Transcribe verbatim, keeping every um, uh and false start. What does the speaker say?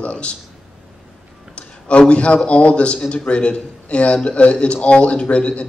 Those. Uh, we have all this integrated, and uh, it's all integrated into.